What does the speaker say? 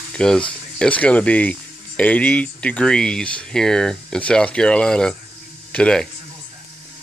Because it's going to be 80 degrees here in South Carolina today.